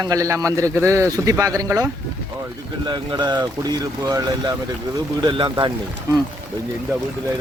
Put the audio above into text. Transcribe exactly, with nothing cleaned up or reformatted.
எல்லாம் வந்திருக்குது, சுத்தி பாக்குறீங்களோ? ஓ, இதுக்குள்ள எங்கட குடியிருப்புகள் எல்லாம் இருக்குது, வீடெல்லாம் தண்ணி. ம். இந்த- இந்த வீட்டுல.